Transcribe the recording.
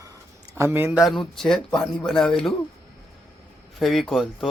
આ મેંદાનું જ છે પાણી બનાવેલું ફેવિકોલ. તો.